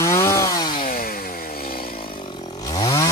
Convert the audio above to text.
(no speech)